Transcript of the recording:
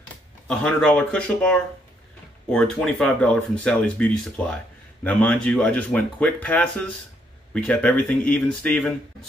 A $100 Kushal bar or a $25 from Sally's Beauty Supply. Now, mind you, I just went quick passes. We kept everything even, Steven.